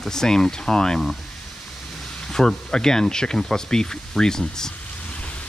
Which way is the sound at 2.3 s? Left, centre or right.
Centre.